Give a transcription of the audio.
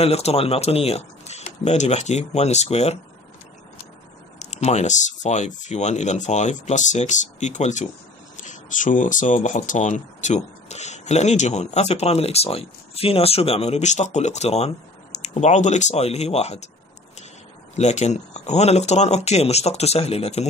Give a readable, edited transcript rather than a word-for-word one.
الاقتران اللي معطيني اياه، باجي بحكي 1 square minus 5 في 1، إذا 5 plus 6 equal 2. شو so بحط هون 2. هلا نيجي هون f prime ال x i، في ناس شو بيعملوا؟ بيشتقوا الاقتران وبعوضوا ال x i اللي هي 1، لكن هون الاقتران okay مشتقته سهلة، لكن.